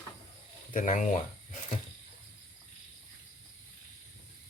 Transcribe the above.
แต่หนังงัว